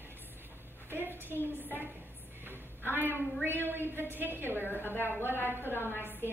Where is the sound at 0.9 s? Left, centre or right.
Right.